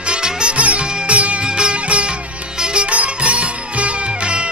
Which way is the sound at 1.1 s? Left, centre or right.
Right.